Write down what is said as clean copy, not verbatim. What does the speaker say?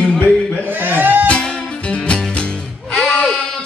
Baby.